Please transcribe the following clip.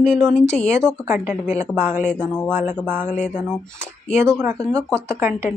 నుంచి ఏదో ఒక కంటెంట్ వీళ్ళకి బాగలేదనో వాళ్ళకి బాగలేదనో ఏదో ఒక రకంగా కొత్త కంటెంట్.